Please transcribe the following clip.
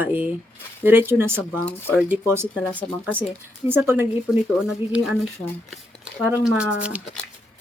Eh, diretso na sa bank or deposit na lang sa bank. Kasi minsan pag nag-iipon nito, nagiging ano siya, parang.